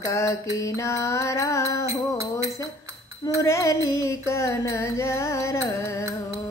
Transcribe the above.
का किनारा हो, मुरली का नजारा हो।